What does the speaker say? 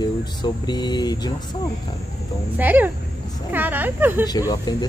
Sobre dinossauro, cara. Então, Sério? Sério. Caraca! A gente chegou a aprender.